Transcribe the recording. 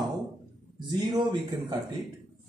Now 0 we can cut it.